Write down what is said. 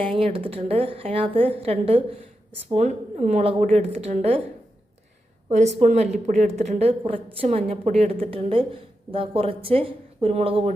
തേങ്ങ എടുത്തിട്ടുണ്ട്. അതിനകത്ത് 2 സ്പൂൺ മുളക് പൊടി എടുത്തിട്ടുണ്ട്, 1 സ്പൂൺ മല്ലിപ്പൊടി എടുത്തിട്ടുണ്ട്, കുറച്ച് മഞ്ഞൾപ്പൊടി എടുത്തിട്ടുണ്ട്, ഇതാ കുറച്ച് കുരുമുളക് പൊടി.